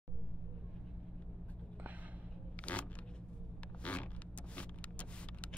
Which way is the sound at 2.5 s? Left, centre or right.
Left.